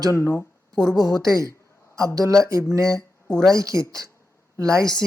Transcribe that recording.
জন্য পূর্ব হতেই আবদুল্লাহ ইবনে উরাইকিত লাইসি।